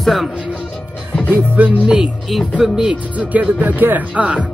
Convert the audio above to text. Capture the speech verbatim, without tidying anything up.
さん。ひふみ、インフミ続けるだけ。あ。